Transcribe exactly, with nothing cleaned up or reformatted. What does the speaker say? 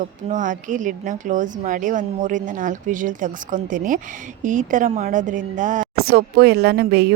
ಸೊಪ್ಪನ್ನು ಹಾಕಿ ಲಿಡ್ನ ಕ್ಲೋಸ್ ಮಾಡಿ ಒಂದು ಮೂರಿಂದ ನಾಲ್ಕು ವಿಜಿಲ್ ತೆಗೆಸ್ಕೊತೀನಿ. ಈ ಥರ ಮಾಡೋದ್ರಿಂದ ಸೊಪ್ಪು ಎಲ್ಲನೂ ಬೇಯು.